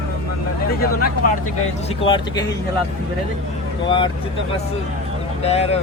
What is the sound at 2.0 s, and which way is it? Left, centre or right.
Speech, centre.